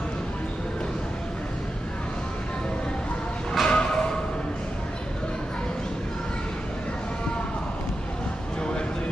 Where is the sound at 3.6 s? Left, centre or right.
Left.